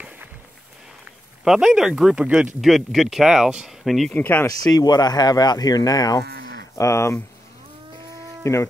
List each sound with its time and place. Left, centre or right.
1.4 s speech: centre
3.8 s speech: centre
4.1 s speech: left
4.5 s speech: left
6.7 s speech: left
8.4 s speech: left